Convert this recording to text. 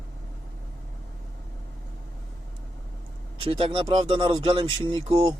Czyli tak naprawdę na rozgrzanym silniku